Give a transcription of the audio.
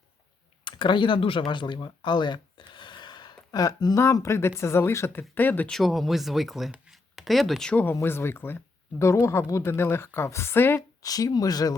Країна дуже важлива, але нам прийдеться залишити те, до чого ми звикли. Те, до чого ми звикли. Дорога буде нелегка. Все, чим ми жили.